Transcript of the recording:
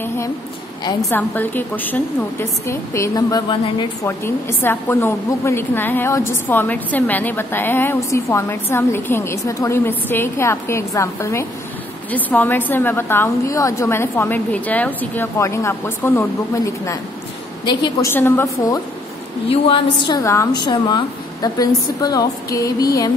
हैं एग्जाम्पल के question notice के पेज नंबर 114। इसे आपको नोटबुक में लिखना है और जिस फॉर्मेट से मैंने बताया है उसी फॉर्मेट से हम लिखेंगे। इसमें थोड़ी मिस्टेक है आपके एग्जाम्पल में, जिस फॉर्मेट से मैं बताऊंगी और जो मैंने फॉर्मेट भेजा है उसी के अकॉर्डिंग आपको इसको नोटबुक में लिखना है। देखिए question number 4, you are Mister Ram Sharma, the principal of KVM।